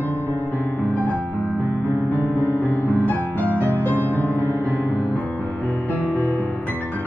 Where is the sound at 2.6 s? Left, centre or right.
Left.